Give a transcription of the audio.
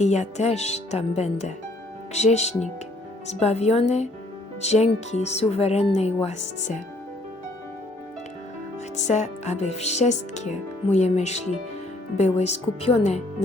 I ja też tam będę, grzesznik, zbawiony dzięki suwerennej łasce. Chcę, aby wszystkie moje myśli były skupione.